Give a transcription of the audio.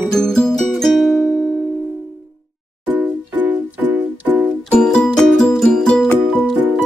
(no speech)